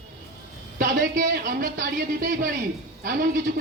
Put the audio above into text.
তাদেরকে আমরা তাড়িয়ে দিতেই পারি, এমন কিছু।